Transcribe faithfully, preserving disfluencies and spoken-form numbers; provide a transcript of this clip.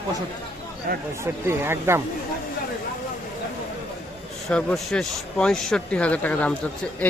পঁয়ষট্টি একদম। সর্বশেষ পঁয়ষট্টি হাজার টাকা দাম চাচ্ছে। এই।